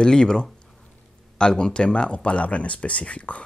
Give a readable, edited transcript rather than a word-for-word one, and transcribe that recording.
Del libro algún tema o palabra en específico.